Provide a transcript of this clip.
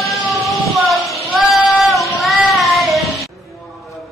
هو الله أحد.